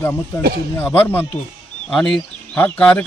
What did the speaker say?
ग्रामस्थांचे मी आभार मानतो आणि हा कार्य.